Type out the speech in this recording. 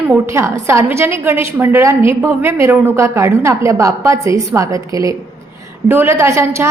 मोठ्या सार्वजनिक गणेश मंडळांनी भव्य मिरवणुका काढून आपल्या बाप्पाचे स्वागत केले. ढोलताशांच्या.